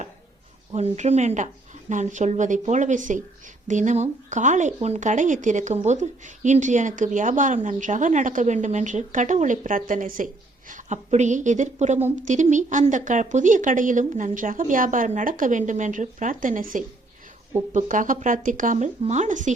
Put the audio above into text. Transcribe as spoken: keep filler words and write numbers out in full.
ஒன்றும் வேண்டாம், நான் சொல்வதைப் போலவே செய். தினமும் காலை உன் கடையை திறக்கும் போது இன்று எனக்கு வியாபாரம் நன்றாக நடக்க வேண்டும் என்று கடவுளை பிரார்த்தனை செய். அப்படியே எதிர்ப்புறமும் திரும்பி அந்த க புதிய கடையிலும் நன்றாக வியாபாரம் நடக்க வேண்டும் என்று பிரார்த்தனை செய். உப்புக்காக பிரார்த்திக்காமல் மானசீக.